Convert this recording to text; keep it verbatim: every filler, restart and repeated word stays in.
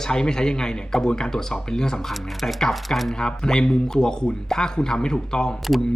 ใช้ไม่ใช้ยังไงเนี่ยกระบวนการตรวจสอบเป็นเรื่องสำคัญนะแต่กลับกันครับในมุมตัวคุณ ถ้าคุณทำไม่ถูกต้องคุณ